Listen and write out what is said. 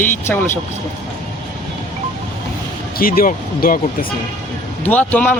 এই ইচ্ছা করলে সব কিছু করতে পারে। কি দোয়া দোয়া করতেছেন? দোয়া তো মানুষ।